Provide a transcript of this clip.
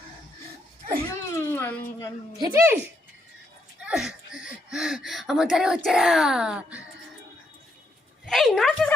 খেয়েছিস? আমার দ্বারা হচ্ছে না। এই নড়াচ্ছিস।